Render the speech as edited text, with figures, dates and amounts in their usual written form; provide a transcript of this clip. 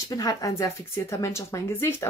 Ich bin halt ein sehr fixierter Mensch auf mein Gesicht.